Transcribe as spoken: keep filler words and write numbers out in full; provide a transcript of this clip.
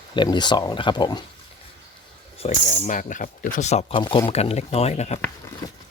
เล่มที่สองนะครับผม สวยงามมากนะครับ เดี๋ยวทดสอบความคมกันเล็กน้อยนะครับ